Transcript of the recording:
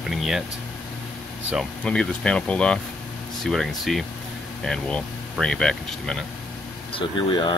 Yet. So let me get this panel pulled off, see what I can see, and we'll bring it back in just a minute. So here we are.